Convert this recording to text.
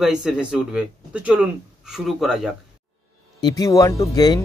ডিভাইসে ভেসে উঠবে। তো চলুন শুরু করা যাক। If you want to gain